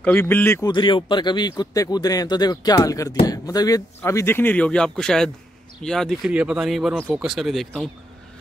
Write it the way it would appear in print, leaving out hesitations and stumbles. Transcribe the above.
कभी बिल्ली कूद रही है ऊपर, कभी कुत्ते कूद रहे हैं। तो देखो क्या हाल कर दिया है। मतलब ये अभी दिख नहीं रही होगी आपको शायद, या दिख रही है पता नहीं, एक बार मैं फोकस करके देखता हूँ।